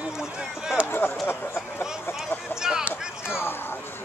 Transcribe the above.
God.